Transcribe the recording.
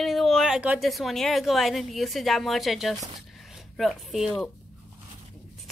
The war. I got this 1 year ago. I didn't use it that much. I just wrote a few.